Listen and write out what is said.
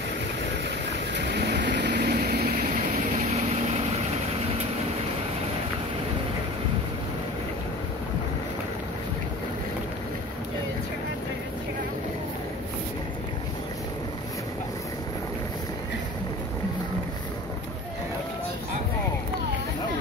(no speech)